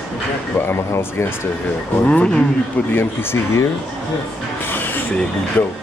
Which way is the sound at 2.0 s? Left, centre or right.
Centre.